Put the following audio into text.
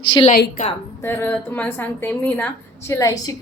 शिलाई काम. तर तुम्हाला सांगते, मी ना शिलाई शिक.